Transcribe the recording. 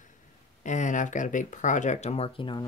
And I've got a big project I'm working on.